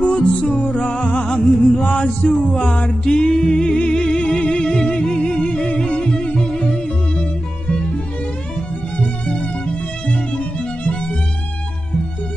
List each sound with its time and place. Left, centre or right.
0.0 s music: left
1.8 s chant: left
3.1 s music: centre
8.9 s music: left